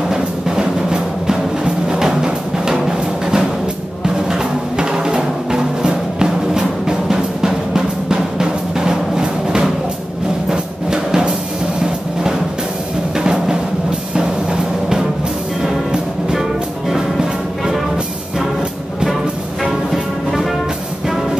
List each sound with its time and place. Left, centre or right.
0.1 s music: centre
16.9 s music: centre